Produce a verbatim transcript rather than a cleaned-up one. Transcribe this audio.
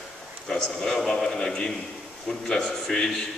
Dass erneuerbare Energien grundlastfähig.